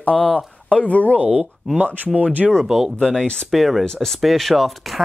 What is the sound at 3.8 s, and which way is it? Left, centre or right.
Speech, centre.